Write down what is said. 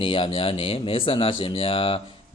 နေရာများနှင့် မဲဆန္ဒရှင်များ။